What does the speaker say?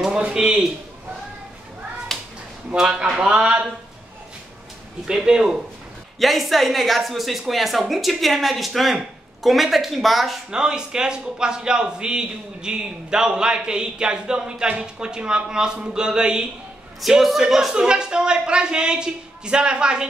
Vamos aqui. Mal acabado. E PPO. E é isso aí, negado. Se vocês conhecem algum tipo de remédio estranho, comenta aqui embaixo. Não esquece de compartilhar o vídeo, de dar o like aí, que ajuda muito a gente a continuar com o nosso muganga aí. Se você gostou, sugestão aí pra gente. Quiser levar a gente